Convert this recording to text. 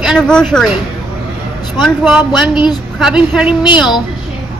Anniversary. SpongeBob Wendy's Krabby Patty meal.